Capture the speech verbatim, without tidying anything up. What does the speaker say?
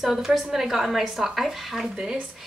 So the first thing that I got in my stock, I've had this.